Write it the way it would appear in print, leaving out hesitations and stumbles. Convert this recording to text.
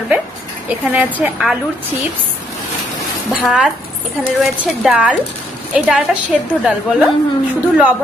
এখানে আছে আলুর চিপস, ভাত, এখানে রয়েছে ডাল। এই ডালটা সেদ্ধ ডাল বলো, শুধু লবণ।